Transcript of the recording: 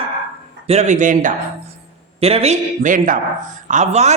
பிறவி வேண்டாம், பிறவி வேண்டாம். அவ்வாறு.